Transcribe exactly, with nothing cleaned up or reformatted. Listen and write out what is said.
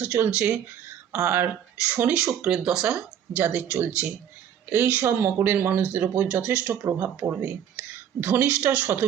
চলছে আর শনি শুক্রের দশা যাদের চলছে, এই সব মকরের মানুষদের ওপর যথেষ্ট প্রভাব পড়বে। ধনিষ্ঠা শত।